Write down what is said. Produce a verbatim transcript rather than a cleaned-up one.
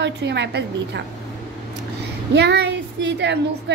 और थ्री हमारे पास बी था। यहाँ इसी तरह मूव कर।